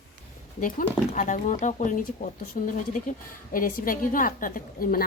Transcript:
দেখুন আদা গুঁড়োটাও করে নিয়েছি, কত সুন্দর হয়েছে। দেখুন এই রেসিপিটা কিন্তু আপনাদের মানে।